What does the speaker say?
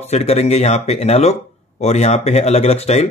Set करेंगे यहाँ पे एनालॉग और यहाँ पे है अलग अलग स्टाइल।